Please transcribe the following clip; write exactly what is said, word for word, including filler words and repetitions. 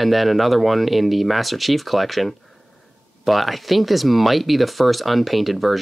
And then another one in the Master Chief Collection. But I think this might be the first unpainted version.